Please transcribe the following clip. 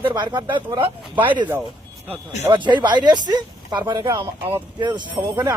বাইর কর দেয়, তোমরা বাইরে যাও। এবার যেই বাইরে এসছি, তারপরে আমাকে সব ওখানে।